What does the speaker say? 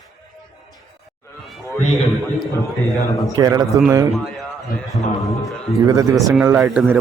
കേരളത്തിൽ നിന്ന് വിവിധ ദിവസങ്ങളിലായിട്ട്.